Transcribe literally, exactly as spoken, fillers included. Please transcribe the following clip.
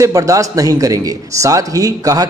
बर्दाश्त नहीं करेंगे। साथ ही कहा।